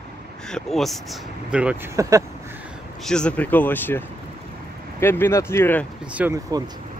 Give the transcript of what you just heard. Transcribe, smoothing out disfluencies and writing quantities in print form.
Ост, дробь. Что за прикол вообще? Комбинат Лира, пенсионный фонд.